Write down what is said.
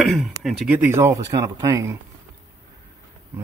And to get these off is kind of a pain.